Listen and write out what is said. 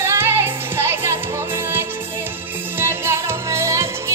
Life. I got all my life to live, and I've got all my life to give.